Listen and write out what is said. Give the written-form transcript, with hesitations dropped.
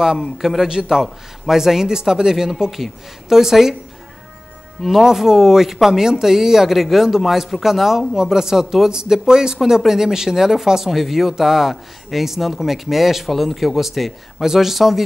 A câmera digital, mas ainda estava devendo um pouquinho. Então isso aí, novo equipamento aí, agregando mais para o canal. Um abraço a todos. Depois, quando eu aprender a mexer nela, eu faço um review, tá? Ensinando como é que mexe, falando que eu gostei. Mas hoje é só um vídeo.